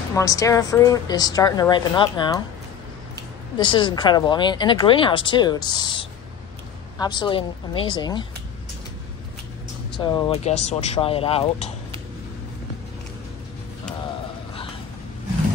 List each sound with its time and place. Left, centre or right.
0.1 s a woman's voice: centre
3.7 s a woman's voice: centre
9.9 s a woman's voice: centre